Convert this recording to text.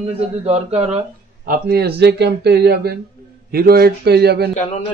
যদি দরকার হয় আপনি এসজে ক্যাম্প পেয়ে যাবেন, হিরো 8 পেয়ে যাবেন, ক্যাননের।